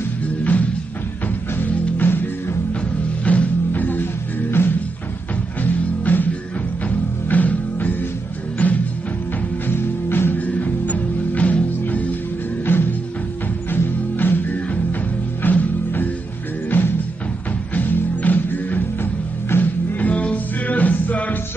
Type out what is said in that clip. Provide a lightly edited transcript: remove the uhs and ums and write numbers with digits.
Но в сердцах.